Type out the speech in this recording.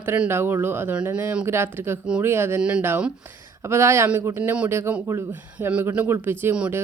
മാത്രമേ ഉണ്ടാവുള്ളൂ. അതുകൊണ്ട് തന്നെ നമുക്ക് രാത്രിക്കൊക്കെ കൂടി അത് തന്നെ ഉണ്ടാവും. അപ്പോൾ അതാ യാമിക്കുട്ടിന്റെ മുടിയൊക്കെ യാമിക്കുട്ടിനെ കുളിപ്പിച്ച് മുടി.